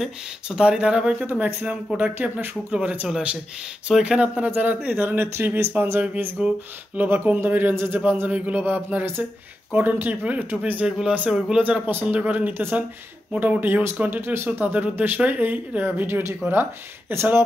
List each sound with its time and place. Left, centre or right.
0.5 s speech: centre
11.2 s speech: centre
11.8 s speech: right
14.6 s speech: right